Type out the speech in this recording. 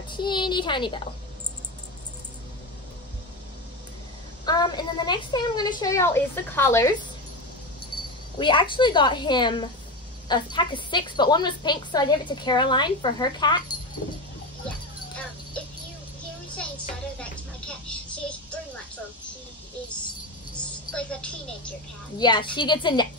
Teeny tiny bell. And then the next thing I'm going to show y'all is the collars. We actually got him a pack of 6, but one was pink, so I gave it to Caroline for her cat. Yeah, if you hear me saying Shadow, that's my cat. She is 3 months old. She is like a teenager cat. Yeah, she gets into